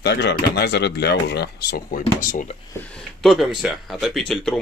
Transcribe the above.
Также органайзеры для уже сухой посуды. Топимся. Отопитель True.